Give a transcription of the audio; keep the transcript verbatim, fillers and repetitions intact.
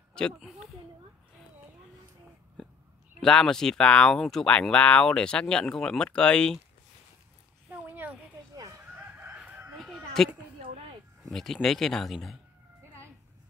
Chứ ra mà xịt vào, không chụp ảnh vào để xác nhận không lại mất cây. Đâu ấy nhờ, cái cây gì à? Thích. Mày thích lấy cây nào thì lấy.